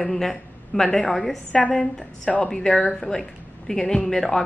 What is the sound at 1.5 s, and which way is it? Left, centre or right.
A woman's voice, left.